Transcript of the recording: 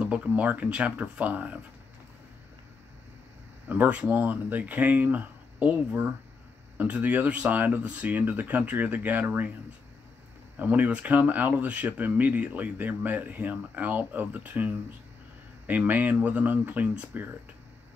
The book of Mark in chapter 5. And verse 1, and they came over unto the other side of the sea, into the country of the Gadareans. And when he was come out of the ship, immediately there met him out of the tombs a man with an unclean spirit.